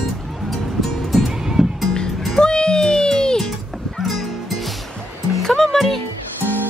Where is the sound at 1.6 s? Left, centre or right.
Centre.